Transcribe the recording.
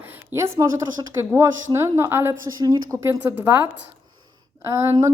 Jest może troszeczkę głośny, no ale przy silniczku 500 W no.